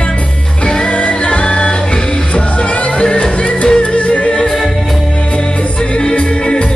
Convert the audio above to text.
De la victoire. Jésus, Jésus, Jésus.